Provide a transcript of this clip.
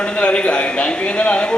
ಅಂದ್ರೆ ಅವರಿಗೆ ಬ್ಯಾಂಕಿಂಗ್ ಅನುಭವ.